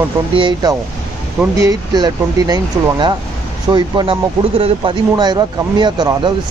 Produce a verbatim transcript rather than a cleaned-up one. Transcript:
Twenty eight ஆகும். Twenty eight இல்லை twenty nine சொல்லுவாங்க. ஸோ இப்போ நம்ம கொடுக்குறது பதிமூணாயிரரூவா கம்மியாக தரோம். அதாவது.